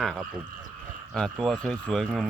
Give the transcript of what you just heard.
ครับผม ตัวสวยๆงาม